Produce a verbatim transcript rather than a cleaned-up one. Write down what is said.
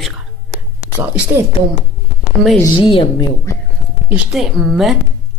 Buscar. Pessoal, isto é tão magia, meu. Isto é magia.